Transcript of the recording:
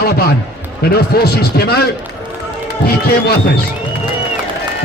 Taliban. When our forces came out, he came with us.